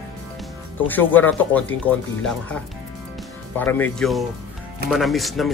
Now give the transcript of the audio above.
Itong sugar na to, konting-konti lang ha. Para medyo manamis-namis.